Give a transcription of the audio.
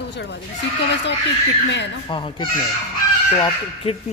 वो चढ़वा देंगे। सीट कवर्स तो आपके किट में है ना? हाँ, किट में है। तो आप किट।